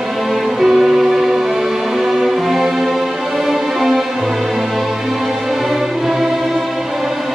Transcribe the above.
(no speech)